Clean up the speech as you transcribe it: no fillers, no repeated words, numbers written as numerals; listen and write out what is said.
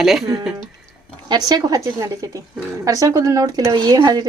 ಅರ್ಶಕ್ಕೂ ಹಚ್ಚಿದ್ ನಡಿತೈತಿ. ಅರ್ಶಕ್ಕೂ ನೋಡ್ತಿಲ್ಲ, ಏನ್.